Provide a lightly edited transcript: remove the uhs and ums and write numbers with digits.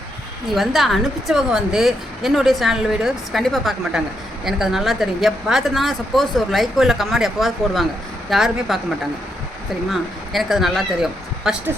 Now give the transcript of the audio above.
நீ வந்து அனுப்பிச்சவங்க வந்து என்னுடைய சேனல் வீடியோஸ் கண்டிப்பாக பார்க்க மாட்டாங்க. எனக்கு அது நல்லா தெரியும். எப்போ பார்த்துருந்தாங்க சப்போஸ் ஒரு லைக்கோ இல்லை கமெண்ட் எப்போவாவது போடுவாங்க, யாருமே பார்க்க மாட்டாங்க தெரியுமா? எனக்கு அது நல்லா தெரியும். ஃபஸ்ட்டு.